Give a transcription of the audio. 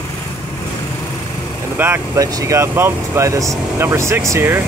In the back, but she got bumped by this number 6 here.